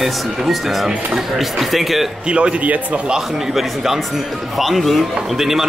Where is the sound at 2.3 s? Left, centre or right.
Right.